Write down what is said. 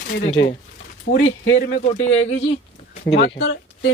ये देखो पूरी हेयर में कोटी रहेगी जी, मात्र।